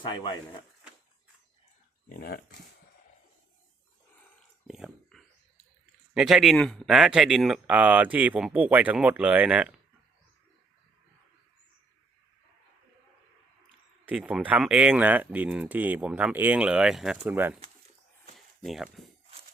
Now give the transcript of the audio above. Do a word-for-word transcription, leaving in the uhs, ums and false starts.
ใส่ไว้นะฮะ นี่นะฮะ นี่ครับ เนี่ยใช้ดินนะใช้ดินเอ่อที่ผมปลูกไว้ทั้งหมดเลยนะ ที่ผมทำเองนะดินที่ผมทำเองเลยนะเพื่อนๆนี่ครับ